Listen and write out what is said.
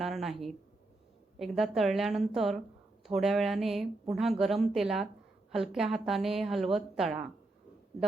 नाहीत. एकदा तळल्यानंतर थोड्या वेळाने पुन्हा गरम तेलात हलक्या हाताने हलवत तळा.